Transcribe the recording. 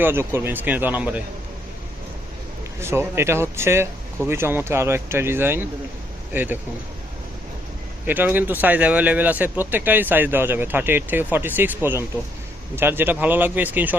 যোগাযোগ করবেন স্ক্রিনে দেওয়া নাম্বারে। সো এটা হচ্ছে খুবই চমৎকার আরও একটা ডিজাইন। এই দেখুন, এটারও কিন্তু সাইজ অ্যাভেলেবেল আছে, প্রত্যেকটারই সাইজ দেওয়া যাবে 38 থেকে 46 পর্যন্ত। যার যেটা ভালো লাগবে স্ক্রিনশট।